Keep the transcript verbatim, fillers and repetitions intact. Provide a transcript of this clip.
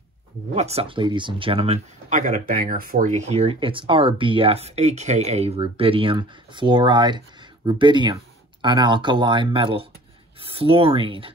What's up, ladies and gentlemen? I got a banger for you here. It's R B F, A K A rubidium fluoride. Rubidium, an alkali metal. Fluorine,